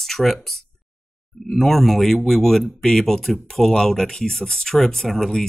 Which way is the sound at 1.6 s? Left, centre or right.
Centre.